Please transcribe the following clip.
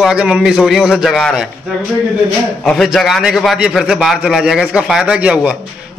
आगे मम्मी सो रही है, उसे जगा रहा है और फिर जगाने के बाद ये फिर से बाहर चला जाएगा। इसका फायदा क्या हुआ?